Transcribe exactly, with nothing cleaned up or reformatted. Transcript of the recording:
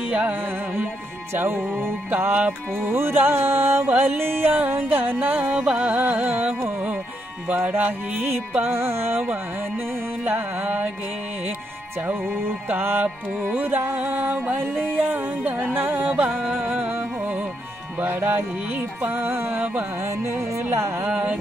चौका पुरावल अंगनवा हो बड़ा ही पावन लागे। चौका पुरावल अंगनवा हो बड़ा ही पावन लागे।